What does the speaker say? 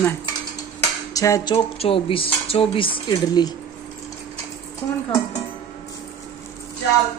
6 चौक 24, 24 इडली। कौन खाओ? चार।